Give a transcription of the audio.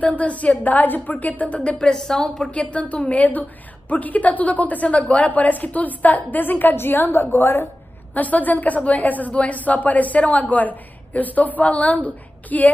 Tanta ansiedade? Por que tanta depressão? Por que tanto medo? Por que está tudo acontecendo agora? Parece que tudo está desencadeando agora. Não estou dizendo que essas doenças só apareceram agora. Eu estou falando que